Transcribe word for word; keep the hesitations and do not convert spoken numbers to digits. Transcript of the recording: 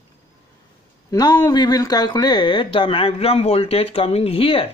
Now we will calculate the maximum voltage coming here.